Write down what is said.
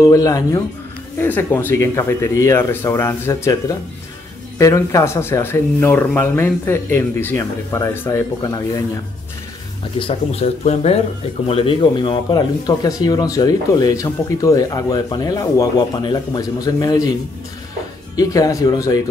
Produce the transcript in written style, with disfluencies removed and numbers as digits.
El año se consigue en cafeterías, restaurantes, etcétera. Pero en casa se hace normalmente en diciembre, para esta época navideña. Aquí está, como ustedes pueden ver, como les digo, mi mamá para darle un toque así bronceadito le echa un poquito de agua de panela o agua panela, como decimos en Medellín, y quedan así bronceaditos.